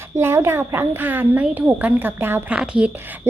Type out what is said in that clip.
แล้วดาวพระอังคารไม่ถูกกันกับดาวพระอาทิตย์